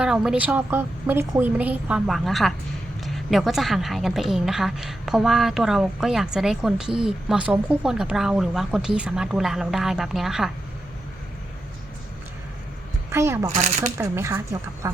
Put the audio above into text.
เราไม่ได้ชอบก็ไม่ได้คุยไม่ได้ให้ความหวังอะค่ะ เดี๋ยวก็จะห่างหายกันไปเองนะคะ เพราะว่าตัวเราก็อยากจะได้คนที่เหมาะสมคู่ควรกับเรา หรือว่าคนที่สามารถดูแลเราได้แบบนี้ค่ะไพ่อยากบอกอะไรเพิ่มเติมไหมคะ เกี่ยวกับความ